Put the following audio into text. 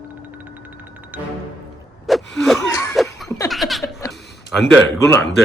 안 돼. 이거는 안 돼.